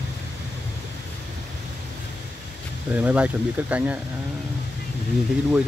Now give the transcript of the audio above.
Đây, máy bay chuẩn bị cất cánh ấy. Nhìn thấy cái đuôi.